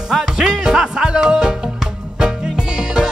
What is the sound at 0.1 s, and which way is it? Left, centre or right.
Music, centre.